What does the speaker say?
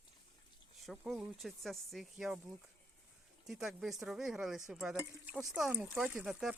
Що вийде з цих яблук? Ті так швидко вигрались у мене. Поставимо в хаті на тепло.